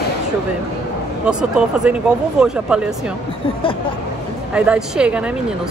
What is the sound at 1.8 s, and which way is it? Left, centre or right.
Speech, centre.